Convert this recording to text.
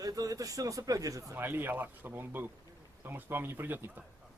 Это же все на соплях держится. Моли Аллах, чтобы он был. Потому что к вам не придет никто.